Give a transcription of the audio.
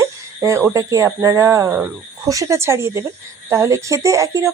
ওটাকে আপনারা খোসাটা ছাড়িয়ে দেবেন, তাহলে খেতে একই রকম।